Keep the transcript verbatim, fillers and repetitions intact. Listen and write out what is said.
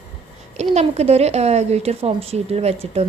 ഇനി നമുക്കിതൊരു glitter form ഷീറ്റിൽ വെച്ചിട്ടൊന്ന്.